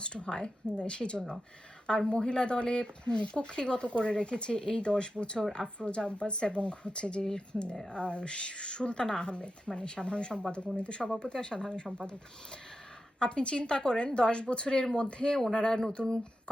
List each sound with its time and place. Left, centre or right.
0.0 s a woman's voice: left
13.1 s a woman's voice: left